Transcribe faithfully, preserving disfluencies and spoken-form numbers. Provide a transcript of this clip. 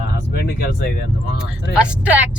Husband ಕೆಲಸ ಇದೆ ಅಂತ ಮಾತ್ರ. ಫಸ್ಟ್.